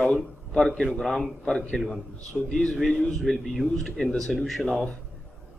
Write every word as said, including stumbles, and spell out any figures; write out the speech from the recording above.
Per kilogram per Kelvin. So these values will be used in the solution of.